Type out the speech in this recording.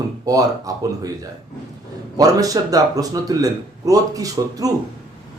পর আপন হয়ে যায়। পরমেশ্বর দা প্রশ্ন তুললেন, ক্রোধ কি শত্রু?